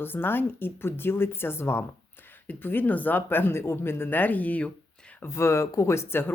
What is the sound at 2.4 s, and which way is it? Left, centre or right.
Speech, left.